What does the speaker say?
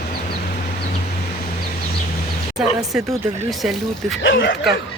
Зараз іду, дивлюся, люди в куртках.